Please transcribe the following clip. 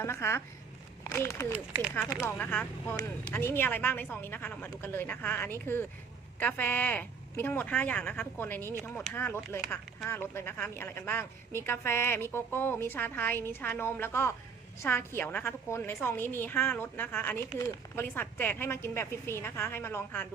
นะคะ นี่คือสินค้าทดลองนะคะคนอันนี้มีอะไรบ้างในซองนี้นะคะ เรามาดูกันเลยนะคะ อันนี้คือกาแฟมีทั้งหมด 5 อย่างนะคะ ทุกคนในนี้มีทั้งหมด 5รสเลยค่ะ5รสเลยนะคะ มีอะไรกันบ้าง มีกาแฟ มีโกโก้ มีชาไทย มีชานม แล้วก็ชาเขียวนะคะ ทุกคนในซองนี้มี 5รสนะคะ อันนี้คือบริษัทแจกให้มากินแบบฟรีๆนะคะ ให้มาลองทานดู